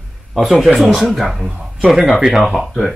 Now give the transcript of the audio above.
啊，纵深纵深感很好，纵深感非常好。对。